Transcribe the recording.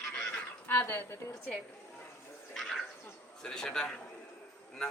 അതെ അതെ, തീർച്ചയായിട്ടും. സുരേഷ് ചേട്ടാ, എന്നാ.